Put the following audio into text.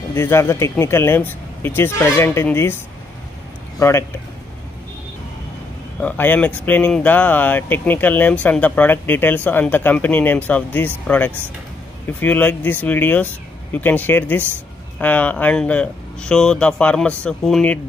These are the technical names which is present in this product. I am explaining the technical names and the product details and the company names of these products. If you like these videos, you can share this and show the farmers who need.